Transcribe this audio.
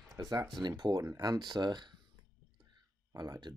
As that's an important answer, I like to